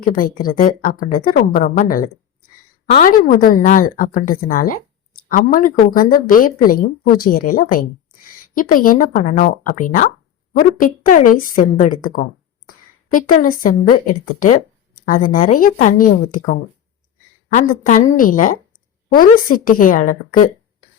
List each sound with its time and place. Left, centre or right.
0.0 s a woman's voice: left